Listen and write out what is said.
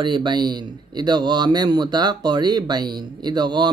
বাইন, ইদগামে মুতাকরিবাইন, ইদগামে।